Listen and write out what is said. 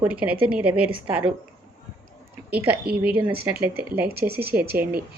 కోరికనైతే నెరవేరుస్తారు. ఇక ఈ వీడియో నచ్చినట్లయితే లైక్ చేసి షేర్ చేయండి.